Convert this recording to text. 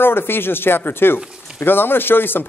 Over to Ephesians chapter 2, because I'm going to show you some